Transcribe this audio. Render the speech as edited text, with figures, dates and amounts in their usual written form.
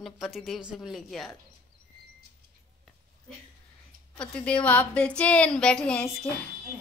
अपने पतिदेव से मिलेगी आज। पतिदेव आप बेचैन बैठे हैं इसके।